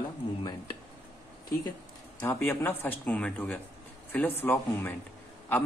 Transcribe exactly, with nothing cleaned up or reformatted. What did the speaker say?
Movement, ठीक है। यहाँ पे अपना फर्स्ट मूवमेंट हो गया, flip flop movement. अब।